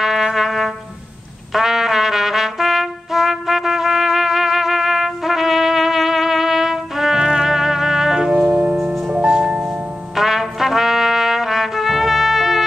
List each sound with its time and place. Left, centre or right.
0.0 s trumpet: centre
8.3 s music: right
10.1 s trumpet: centre